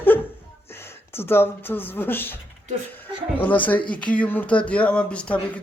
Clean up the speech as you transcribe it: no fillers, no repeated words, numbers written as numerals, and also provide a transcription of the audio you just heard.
Tutam tuzmuş. Dur. Ondan sonra iki yumurta diyor ama biz tabii ki.